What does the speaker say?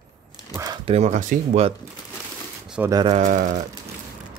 Wah, terima kasih buat saudara.